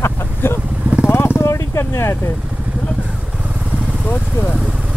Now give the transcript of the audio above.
Off roading करने आए थे। सोच के।